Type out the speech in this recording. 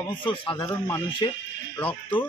সমস্ত সাধারণ মানুষের রক্ত।